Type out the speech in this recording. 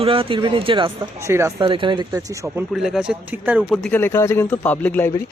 চূড়া ত্রিবেণীর যে রাস্তা, সেই রাস্তার এখানে দেখতে পাচ্ছি স্বপনপুরি লেখা আছে, ঠিক তার উপর দিকে লেখা আছে কিন্তু পাবলিক লাইব্রেরি।